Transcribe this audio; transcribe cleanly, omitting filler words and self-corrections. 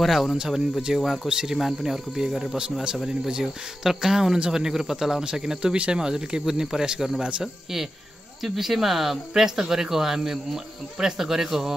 छोरा हुनुहुन्छ भन्ने बुझ्यो, उहाँको श्रीमान पनि अर्को बिहे गरेर बस्नु भएको छ भन्ने बुझ्यो, तर कहाँ हुनुहुन्छ भन्ने कुरो पत्ता लगाउन सकिनँ। त्यो विषयमा हजुरले केही बुझ्ने प्रयास गर्नुभएको छ? ए, त्यो विषयमा प्रयास त गरेको हो, हामी प्रयास त गरेको हो।